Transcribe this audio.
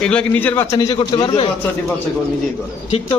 এগুলা কি নিজের বাচ্চা নিজে করতে পারবে? বাচ্চা ডিম বাচ্চা নিজেই করে। ঠিক তো।